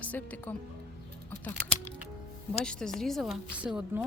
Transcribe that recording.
Септиком отак. Бачите, зрізала все одно.